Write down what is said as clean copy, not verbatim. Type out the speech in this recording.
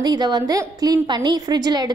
இதை வந்து க்ளீன் பண்ணி ஃப்ரிட்ஜில் எடுத்து.